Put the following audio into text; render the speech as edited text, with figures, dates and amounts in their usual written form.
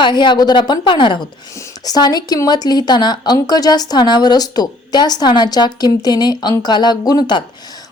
हे अगोदर आपण पाहणार आहोत. स्थानिक किंमत लिहिताना अंक ज्या स्थानावर असतो त्या स्थानाच्या किमतीने अंकाला गुणतात.